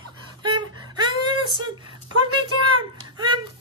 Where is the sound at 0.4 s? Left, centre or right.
Centre.